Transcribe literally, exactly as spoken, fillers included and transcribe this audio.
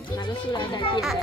拿个塑料袋垫在。